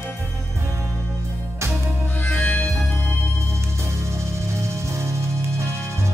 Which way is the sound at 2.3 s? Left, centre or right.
Left.